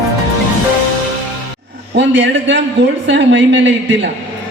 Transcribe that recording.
ಒಂದ್ 2 gram gold ಸಹ ಮೈ ಮೇಲೆ ಇದ್ದಿಲ್ಲ.